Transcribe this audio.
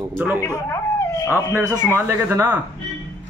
चलो, आप मेरे से सामान ले गए थे ना?